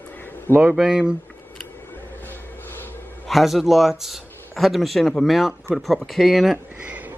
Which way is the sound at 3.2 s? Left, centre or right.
Centre.